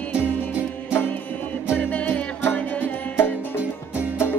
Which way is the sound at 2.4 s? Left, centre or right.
Left.